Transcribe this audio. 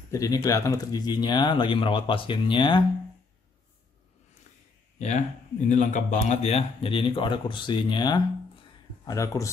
Jadi ini kelihatan dokter giginya lagi merawat pasiennya. Ya, ini lengkap banget ya. Jadi ini kok ada kursinya, ada kursi.